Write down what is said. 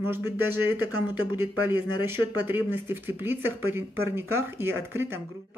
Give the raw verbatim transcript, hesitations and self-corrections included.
Может быть, даже это кому-то будет полезно. Расчет потребностей в теплицах, парниках и открытом грунте.